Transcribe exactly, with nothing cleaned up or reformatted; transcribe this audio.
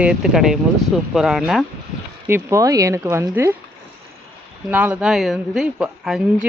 சேர்த்து கடையும் போது சூப்பரான. இப்போது எனக்கு வந்து நாலு தான் இருந்தது, இப்போ அஞ்சு.